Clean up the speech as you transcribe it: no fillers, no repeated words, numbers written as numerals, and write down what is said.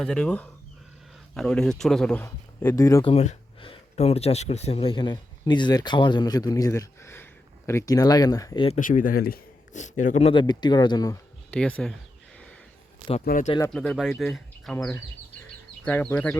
বাজারে। আর ওইটা হচ্ছে ছোটো ছোটো। এই দুই রকমের টমেটো চাষ করছি আমরা এখানে নিজেদের খাওয়ার জন্য, শুধু নিজেদের, আর কিনা লাগে না, এই একটা সুবিধা খালি, এরকম না তো বিক্রি করার জন্য, ঠিক আছে। তো আপনারা চাইলে আপনাদের বাড়িতে খামারে জায়গা পড়ে থাকলে।